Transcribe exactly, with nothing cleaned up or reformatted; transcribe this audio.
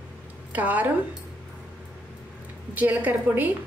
కారం, జీలకర్ర పొడి.